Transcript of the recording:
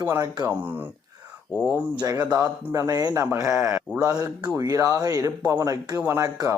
வணக்கம். ஓம் ஜெகதாத்மனே நமக. உலகுக்கு உயிராக இருப்பவனுக்கு வணக்கம்.